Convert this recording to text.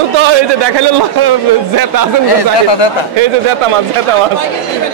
তো এই যে দেখাইলে জেতা আছে, এই যে জেতা মাছ, জেতা মাছ।